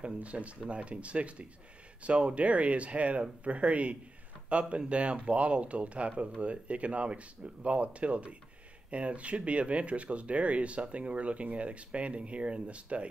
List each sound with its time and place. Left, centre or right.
0.0 s speech: right